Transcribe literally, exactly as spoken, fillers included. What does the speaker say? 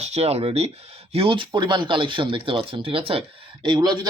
আসছে already, huge পরিমাণ collection দেখতে পাচ্ছেন, ঠিক আছে? এইগুলো যদি।